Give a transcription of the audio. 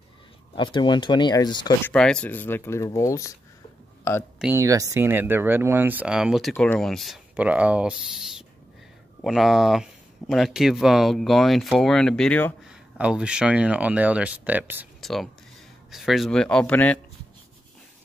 After 120, I use Scotch-Brite. It's like little rolls. I think you guys seen it, the red ones, multicolor ones. But when I keep going forward in the video, I will be showing you on the other steps. So first we open it.